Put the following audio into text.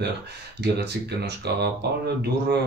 Գեղեցիկ կնոջ կաղապարը, դուռը։